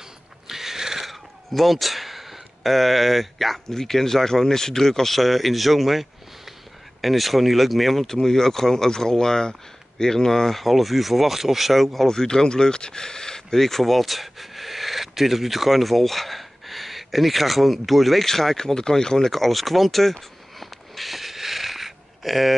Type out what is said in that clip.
Want ja, de weekenden zijn gewoon net zo druk als in de zomer. En is het gewoon niet leuk meer, want dan moet je ook gewoon overal weer een half uur verwachten of zo. Half uur droomvlucht, weet ik veel wat. 20 minuten carnaval. En ik ga gewoon door de week schaken, want dan kan je gewoon lekker alles kwanten.